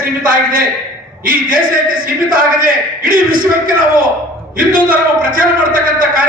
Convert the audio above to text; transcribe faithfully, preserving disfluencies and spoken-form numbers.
ಸೀಮಿತ ಆಗಿದೆ. ಈ ದೇಶಕ್ಕೆ ಸೀಮಿತ ಆಗದೆ ಇಡೀ ವಿಶ್ವಕ್ಕೆ ನಾವು ಹಿಂದೂ ಧರ್ಮ ಪ್ರಚಾರ ಮಾಡ್ತಕ್ಕಂಥ ಕಾರ್ಯ.